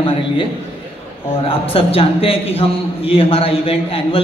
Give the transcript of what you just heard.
हमारे लिए। और आप सब जानते हैं कि हम ये हमारा इवेंट एनुअल।